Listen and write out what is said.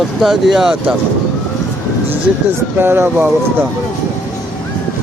Balıkta diye atak. Cici kız pera balıkta.